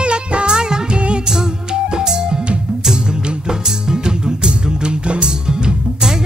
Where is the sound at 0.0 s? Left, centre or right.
Right.